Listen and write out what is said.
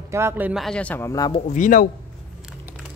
Các bác lên mã cho sản phẩm là bộ ví nâu.